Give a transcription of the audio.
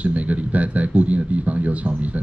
是每个礼拜在固定的地方有炒米粉。